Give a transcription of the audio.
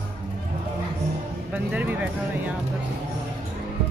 बंदर भी बैठा हुआ है यहाँ पर।